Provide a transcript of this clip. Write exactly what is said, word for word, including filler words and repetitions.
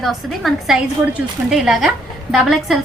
వస్తుంది. మనకి సైజ్ కూడా చూసుకుంటే ఇలాగా డబల్ ఎక్స్ఎల్.